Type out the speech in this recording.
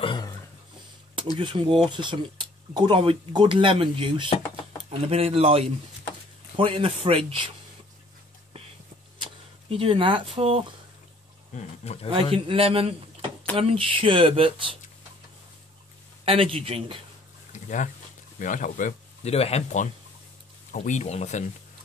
With just some water, some good lemon juice, and a bit of lime. Put it in the fridge. What are you doing that for? Making lemon sherbet energy drink. Yeah, I mean, I help, bro. They do a hemp one, a weed one, I think.